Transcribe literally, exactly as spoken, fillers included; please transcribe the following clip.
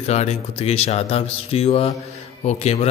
Recording कुतगे Shadab studio और camera.